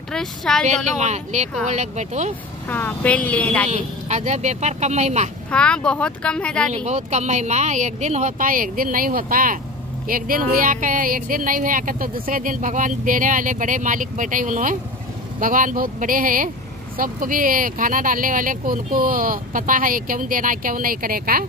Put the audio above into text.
शाल दोनों लेको ಒಳಗೆ बैठो। हाँ, पहन लिए दादी। आज व्यापार कम है माँ। हाँ, बहुत कम है दादी। बहुत कम है माँ। एक दिन होता, एक दिन नहीं होता। एक दिन हुआ का, एक दिन नहीं हुआ का तो दूसरे दिन भगवान देने वाले बड़े मालिक बैठे उन्होंने। भगवान बहुत बड़े हैं, सबको भी खाना डालने वाले को उनको पता है क्यों देना क्यों नहीं करेगा।